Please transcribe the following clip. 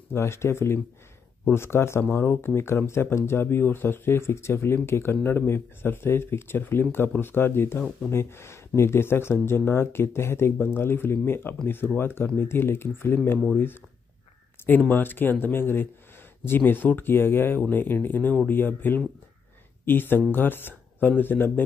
राष्ट्रीय फिल्म पुरस्कार समारोह में क्रमशः पंजाबी और सर्वश्रेष्ठ फीचर फिल्म के कन्नड़ में सर्वश्रेष्ठ फीचर फिल्म का पुरस्कार जीता। उन्हें निर्देशक संजय नाग के तहत एक बंगाली फिल्म में अपनी शुरुआत करनी थी, लेकिन film memories in मार्च के अंत में अंग्रेजी में शूट किया गया है। उन्हें उड़िया फिल्म ई संघर्ष सन 1990।